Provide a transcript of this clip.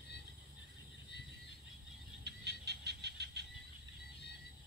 (no speech)